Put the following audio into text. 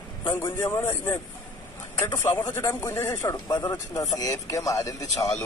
నన్ను గుంజేయమని correct flowers వచ్చే time గుంజేసేసాడు. Bazar వచ్చిన తర్వాత. సేఫ్ గేమ్ ఆడింది చాలు.